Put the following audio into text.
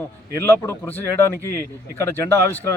ఎల్లప్పుడూ కృషి చేయడానికి ఇక్కడ జెండా ఆవిష్కరణ.